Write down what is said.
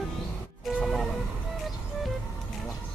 Sama.